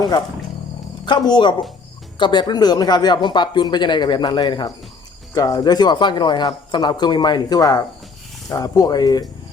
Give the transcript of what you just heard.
กับ คาบูกับแบบเดิมๆนะครับที่ว่าผมปรับจูนไปยังไงกับแบบนั้นเลยนะครับ ก็เดี๋ยวที่ว่าฟังกันหน่อยครับสำหรับเครื่องใหม่ๆนี่คือว่า พวกไอ้